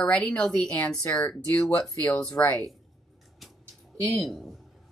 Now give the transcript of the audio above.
Already know the answer. Do what feels right. Ew.